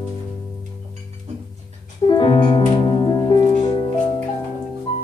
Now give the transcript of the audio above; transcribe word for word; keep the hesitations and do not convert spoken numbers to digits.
(no speech)